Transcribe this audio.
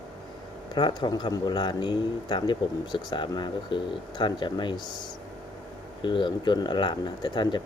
พระทองคำโบราณนี้ตามที่ผมศึกษามาก็คือท่านจะไม่ เหลืองจนอลามนะแต่ท่านจะ